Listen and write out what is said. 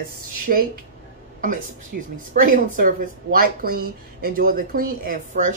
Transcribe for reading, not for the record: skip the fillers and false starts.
Shake, I mean, excuse me, spray on surface, wipe clean, enjoy the clean and fresh.